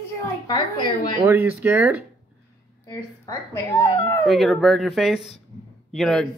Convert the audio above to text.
Sparkler ones. What are you scared? They're sparkler ones. Are you gonna burn your face? You gonna